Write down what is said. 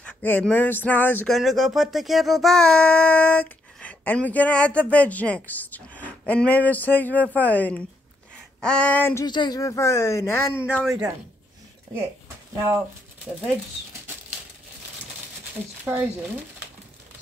Okay, Mavis now is going to go put the kettle back. And we're going to add the veg next. And Mavis takes my phone. And she takes my phone. And now we're done. Okay, now the veg is frozen.